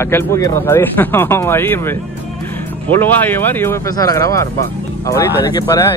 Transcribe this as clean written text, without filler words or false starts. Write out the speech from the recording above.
Aquel burger rosadito, vamos a irme. Vos lo vas a llevar y yo voy a empezar a grabar, va. Ahorita hay que parar.